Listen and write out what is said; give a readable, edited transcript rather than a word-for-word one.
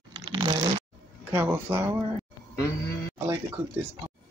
Lettuce, cauliflower. I like to cook this part.